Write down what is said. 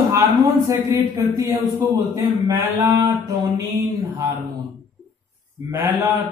Hormone secret करती है उसको बोलते हैं मेलाटोनिन हार्मोन।